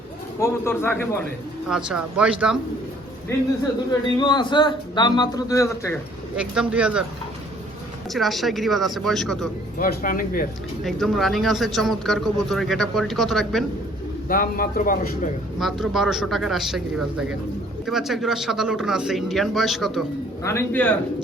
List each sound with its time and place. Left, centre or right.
0.3 s a man's voice: centre
1.7 s a man's voice: centre
4.2 s a man's voice: centre
6.3 s a man's voice: centre
8.1 s a man's voice: centre
9.7 s a man's voice: left
10.8 s a man's voice: centre
14.3 s a man's voice: left
15.5 s a man's voice: centre